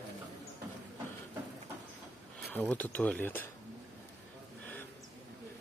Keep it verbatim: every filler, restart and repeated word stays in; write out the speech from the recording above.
А вот и туалет.